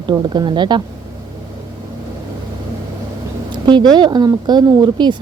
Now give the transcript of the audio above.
ഇട്ട് കൊടുക്കുന്നുണ്ട് കേട്ടോ. അപ്പോൾ ഇത് നമുക്ക് 100 പീസ്.